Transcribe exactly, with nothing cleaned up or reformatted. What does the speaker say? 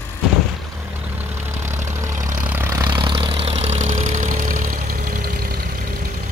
(no speech)